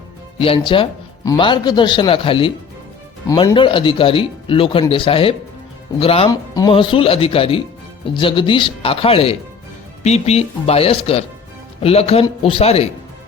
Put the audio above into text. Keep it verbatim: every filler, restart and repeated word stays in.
यांच्या मार्गदर्शनाखाली मंडळ अधिकारी लोखंडे साहेब, ग्राम महसूल अधिकारी जगदीश आखाळे, पी पी बायस्कर, लखन उसारे.